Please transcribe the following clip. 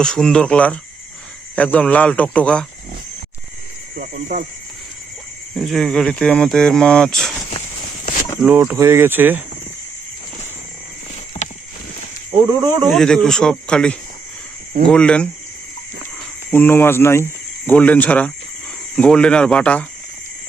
সুন্দর কালার, একদম লাল টকটকা। এই যে গাড়িতে আমাদের মাছ লোড হয়ে গেছে। এই যে দেখো সব খালি গোল্ডেন, অন্য মাছ নাই গোল্ডেন ছাড়া, গোল্ডেন আর বাটা।